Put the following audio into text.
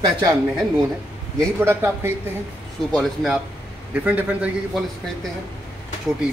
पहचान में है, नोन है। यही प्रोडक्ट आप खरीदते हैं। शू पॉलिश में आप डिफरेंट डिफरेंट तरीके की पॉलिश खरीदते हैं, छोटी।